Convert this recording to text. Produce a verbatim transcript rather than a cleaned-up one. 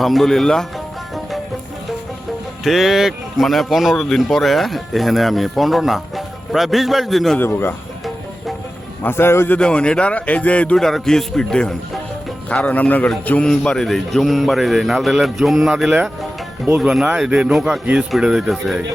আলহামদুলিল্লাহ, ঠিক মানে পনেরো দিন পরে এখানে আমি, পনেরো না প্রায় বিশ বাইশ দিন হয়ে যাবো গা। মাছের ওই যে দেখুন, এটার এই যে এই দুইটার কি স্পিড দেখুন। কারণ আপনার জুম বাড়ি দেয়, জুম বাড়ি দেয়, না দিলে জুম না দিলে বুঝবেন না এই যে নৌকা কি স্পিডে যাইতেছে।